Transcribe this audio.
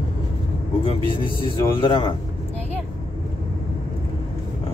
Bugun biznesingizni o'ldiraman. Nega?